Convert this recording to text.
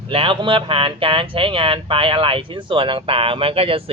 แล้วก็เมื่อผ่านการใช้งานไปอะไหล่ชิ้นส่วนต่างๆ มันก็จะเ